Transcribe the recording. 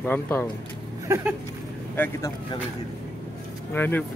Bantal. Kita dari sini. Nah ini.